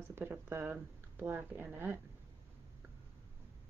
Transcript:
A bit of the black in it.